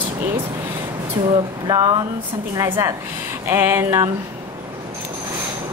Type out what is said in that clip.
It to a blonde, something like that. And.